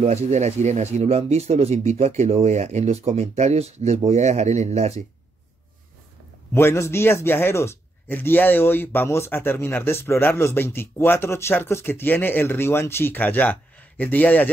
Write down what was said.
Oasis de la Sirena. Si no lo han visto, los invito a que lo vean. En los comentarios les voy a dejar el enlace. Buenos días, viajeros. El día de hoy vamos a terminar de explorar los 24 charcos que tiene el río Anchicayá. El día de ayer